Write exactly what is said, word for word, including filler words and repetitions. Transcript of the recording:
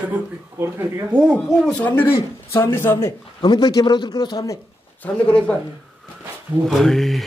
ओ ओ वो सामने गई, सामने सामने। अमित भाई कैमरा उधर करो, सामने सामने करो एक बार। ओ भाई।